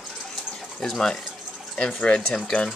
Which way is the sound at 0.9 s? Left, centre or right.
Centre.